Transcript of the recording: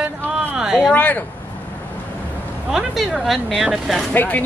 On. 4 items. I wonder if these are unmanifested. Hey, can